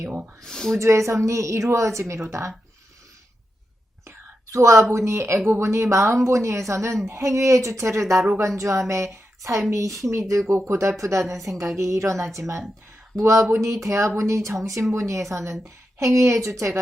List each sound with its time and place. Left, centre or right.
0.4 s speech: centre
0.8 s speech: right
4.5 s a woman's voice: right
9.1 s a sound: right
9.7 s speech: right